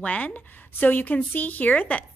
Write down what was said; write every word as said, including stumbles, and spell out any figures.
When. So you can see here that